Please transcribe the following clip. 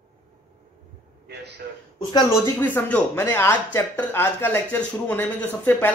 Yes sir. उसका logic भी समझो। मैंने आज का लेक्चर शुरू होने में जो सबसे पहला